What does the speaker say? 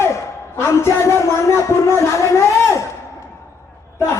आमच्या जर मागण्या पूर्ण झाल्या नाही तर.